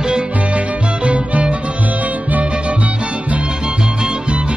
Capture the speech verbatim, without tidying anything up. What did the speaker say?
(no speech)